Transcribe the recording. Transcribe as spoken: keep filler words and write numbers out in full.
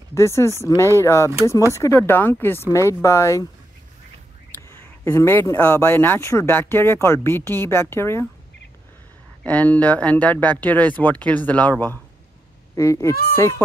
This is made, uh, this mosquito dunk is made by, is made, uh, by a natural bacteria called B T bacteria. And, uh, and that bacteria is what kills the larva. It, it's safe for